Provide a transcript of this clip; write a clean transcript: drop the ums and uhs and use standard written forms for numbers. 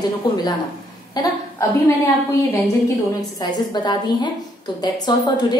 व्यंजनों को मिलाना, है ना। अभी मैंने आपको ये व्यंजन की दोनों एक्सरसाइजेस बता दी हैं। तो that's all for today.